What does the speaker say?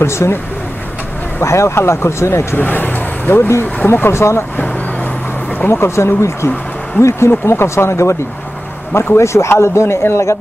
Kalsooni, waxyaa waxaa la kalsooni jiro. Gabadhii kuma kalsoona wiilkii, wiilkiina kuma kalsoona gabadhii. Marka weeshi waxaa la doonaya in laga.